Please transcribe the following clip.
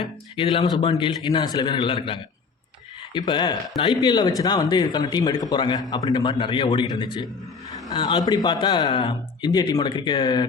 இது இல்லாமல் சுப்மன் கில், இன்னும் சில வீரர்கள்லாம் இருக்கிறாங்க. இப்போ இந்த ஐபிஎல்ல வச்சு தான் வந்து இதுக்கான டீம் எடுக்க போகிறாங்க அப்படின்ற மாதிரி நிறைய ஓடிக்கிட்டு இருந்துச்சு. அப்படி பார்த்தா இந்திய டீமோட கிரிக்கெட்.